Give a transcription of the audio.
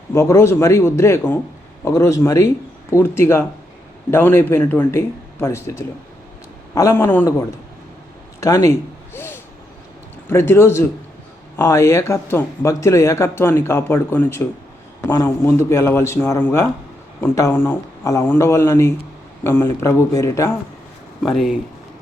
ఒకరోజు మరీ ఉద్రేకం, ఒకరోజు మరీ పూర్తిగా డౌన్ అయిపోయినటువంటి పరిస్థితులు. అలా మనం ఉండకూడదు. కానీ ప్రతిరోజు ఆ ఏకత్వం, భక్తిలో ఏకత్వాన్ని కాపాడుకొనుచు మనం ముందుకు వెళ్ళవలసిన వారముగా ఉంటా ఉన్నాం. అలా ఉండవలనని మిమ్మల్ని ప్రభు పేరిట మరి.